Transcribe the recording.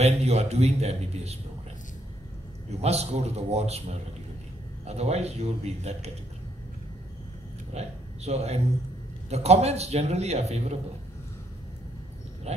When you are doing the MBBS program. You must go to the wards more regularly. Otherwise, you will be in that category. Right? So, and the comments generally are favorable. Right?